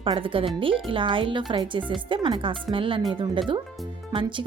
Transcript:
పడదు కదండి. ఇలా ఆయిల్లో ఫ్రై చేసేస్తే మనకు ఆ స్మెల్ అనేది ఉండదు, మంచిగా.